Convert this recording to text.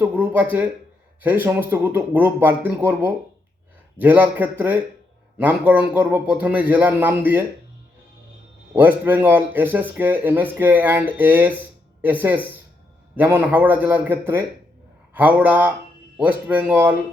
Group আছে সেই সমস্ত গ্রুপ বাতিল করব। জেলার ক্ষেত্রে নামকরণ করব প্রথমে জেলার নাম দিয়ে, West Bengal SSK MSK and AS SS। যেমন হাওড়া জেলার ক্ষেত্রে হাওড়া, ওয়েস্ট বেঙ্গল।